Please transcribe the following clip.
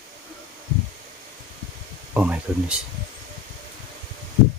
Oh my goodness.